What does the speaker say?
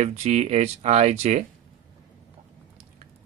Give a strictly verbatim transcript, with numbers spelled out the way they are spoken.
G H I J.